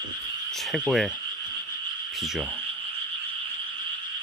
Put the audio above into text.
최고의 비주얼.